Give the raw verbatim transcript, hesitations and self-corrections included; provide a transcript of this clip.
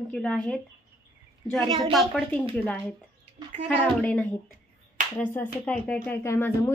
Kilo आहेत. ज्वारीचे पापड तीन किलो आहेत, खरावडे नाहीत. तर असं असं काय काय काय काय माझं.